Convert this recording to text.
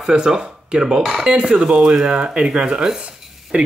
First off, get a bowl and fill the bowl with 80 grams of oats, 80